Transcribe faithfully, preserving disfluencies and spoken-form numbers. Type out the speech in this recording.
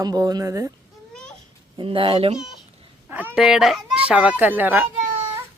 പോകുന്നത്. എന്തായാലും അട്ടയുടെ ശവക്കല്ലറ.